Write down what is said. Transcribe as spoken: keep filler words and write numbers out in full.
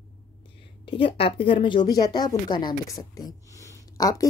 ठीक है, आपके घर में जो भी जाता है आप उनका नाम लिख सकते हैं। आपके।